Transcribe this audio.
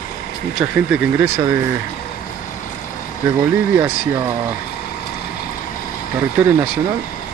Mucha gente que ingresa de Bolivia hacia territorio nacional.